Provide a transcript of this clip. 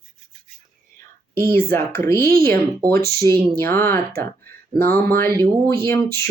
І закриєм оченята, намалюєм.